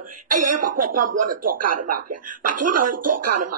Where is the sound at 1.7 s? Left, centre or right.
Right.